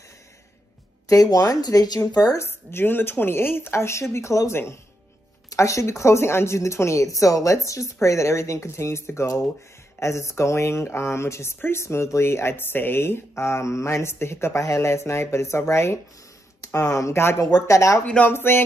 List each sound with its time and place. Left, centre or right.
1.0 s speech: left
2.3 s speech: left
17.6 s speech: left
18.0 s speech: centre
18.3 s speech: left